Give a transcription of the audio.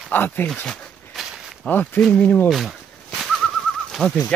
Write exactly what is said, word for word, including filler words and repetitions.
Aferin sana. Aferin benim oğluma. Aferin.